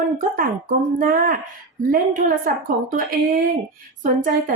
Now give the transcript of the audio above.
ก็ต่างก้มหน้า เล่นโทรศัพท์ของตัวเอง สนใจแต่